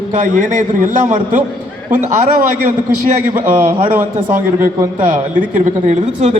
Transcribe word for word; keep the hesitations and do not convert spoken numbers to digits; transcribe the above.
ಏನೇ ಇದ್ರು ಎಲ್ಲ ಮರೆತು ಒಂದು ಆರಾಮಾಗಿ, ಒಂದು ಖುಷಿಯಾಗಿ ಬ- ಆ, ಹಾಡುವಂಥ ಸಾಂಗ್ ಇರಬೇಕು ಅಂತ, ಲಿರಿಕ್ ಇರಬೇಕು ಅಂತ ಹೇಳಿದ್ರು. ಸೊ.